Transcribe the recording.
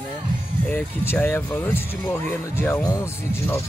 Né? Que tia Eva, antes de morrer no dia 11 de novembro,